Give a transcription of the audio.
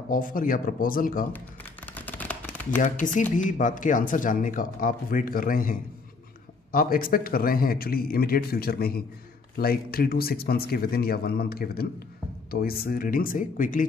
Offer या proposal का या किसी भी बात के आंसर जानने का आप वेट कर रहे हैं, आप एक्सपेक्ट कर रहे हैं actually immediate future में ही, like 3 to 6 months के विदिन या 1 मंथ के विदिन, तो इस रीडिंग से क्विकली।